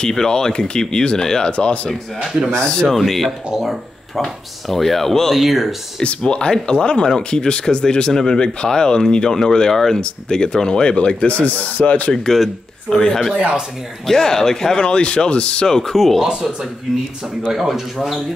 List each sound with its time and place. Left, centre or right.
0.1 s speech: centre
2.9 s speech: centre
5.3 s speech: centre
6.0 s speech: left
12.1 s speech: centre
14.9 s speech: left
15.6 s speech: centre
16.2 s speech: centre
17.4 s speech: centre